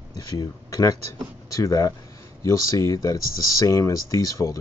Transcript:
If you connect to that, you'll see that it's the same as these folders.